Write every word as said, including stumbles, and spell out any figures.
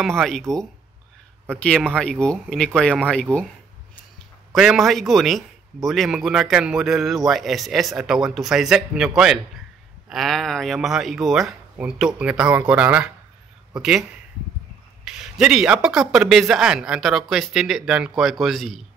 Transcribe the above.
Yamaha Ego. Okey, Yamaha Ego. Ini coil Yamaha Ego. Coil Yamaha Ego ni boleh menggunakan model Y S S atau one two five Z punya coil. Ah, Yamaha Ego ah, untuk pengetahuan korang lah. Okey. Jadi, apakah perbezaan antara coil standard dan coil cozy?